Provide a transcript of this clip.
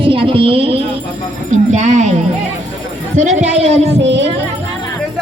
Si Ate Inday. Sunod dayon si.